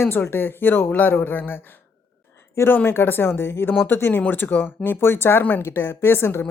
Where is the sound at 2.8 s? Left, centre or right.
Left.